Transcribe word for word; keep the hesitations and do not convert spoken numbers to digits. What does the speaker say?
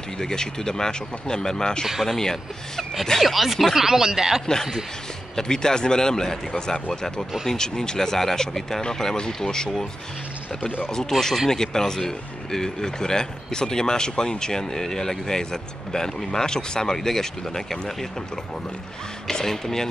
Idegesítő, de másoknak nem, mert másokkal nem ilyen. Tehát, Mi az? Most már mondd el! Nem, tehát vitázni vele nem lehet igazából, tehát ott, ott nincs, nincs lezárás a vitának, hanem az utolsó, tehát az utolsó az mindenképpen az ő, ő, ő köre, viszont ugye másokkal nincs ilyen jellegű helyzetben, ami mások számára idegesítő, de nekem nem, ilyet nem tudok mondani. Szerintem ilyen.